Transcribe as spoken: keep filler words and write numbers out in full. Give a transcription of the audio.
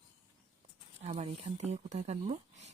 আবার এখান থেকে কোথায় কাটবো?